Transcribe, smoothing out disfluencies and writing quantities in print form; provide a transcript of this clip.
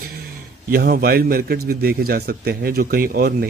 यहाँ wild markets भी देखे जा सकते हैं जो कहीं और नहीं।